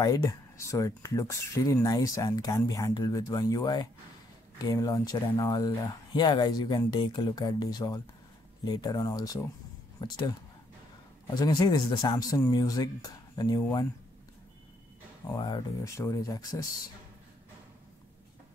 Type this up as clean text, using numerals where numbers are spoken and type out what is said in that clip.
So it looks really nice and can be handled with One UI, game launcher and all. Yeah guys, you can take a look at this all later on also, but still, also you can see this is the Samsung Music, the new one. Oh, I have to your storage access.